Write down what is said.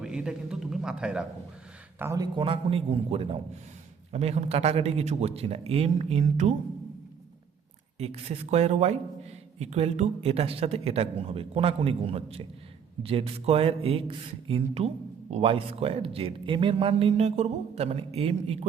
এটা কিন্তু তুমি মাথায় রাখো। তাহলে কোনাকুনি গুণ করে নাও, আমি এখন কাটাকাটি কিছু করছি না। M into x square y equal to এটার সাথে এটা গুণ হবে, কোনাকুনি গুণ হচ্ছে, z square x into y square z। M এর মান নির্ণয় করব, তার মানে এম ইকুয়াল।